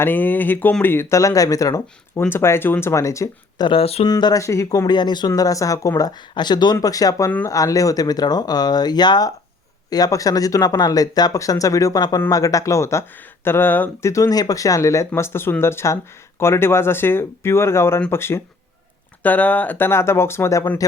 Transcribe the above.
आणि ही कोंबडी तलंग आहे मित्रांनो, उंच पायाची, उंच मानेची. तर सुंदर अशी ही कोंबडी आणि सुंदर असा हा कोंबडा, असे दोन पक्षी आपण आणले होते मित्रांनो. या या पक्ष्यांना जिथून आपण आणले त्या पक्ष्यांचा व्हिडिओ पण आपण मागं टाकला होता. तर तिथून हे पक्षी आणलेले आहेत, मस्त सुंदर छान क्वालिटीवाज असे प्युअर गावरान पक्षी. तर त्यांना आता बॉक्समध्ये आपण ठेव.